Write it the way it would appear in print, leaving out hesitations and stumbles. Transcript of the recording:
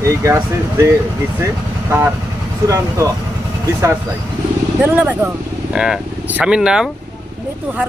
এই গাছে যে নিচে তার চূড়ান্ত বিচার চাই। বেলুনা বেগম। হ্যাঁ, স্বামীর নাম? মিতু।